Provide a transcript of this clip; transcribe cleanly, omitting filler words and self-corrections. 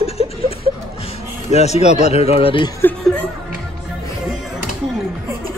Yeah, she got butthurt already.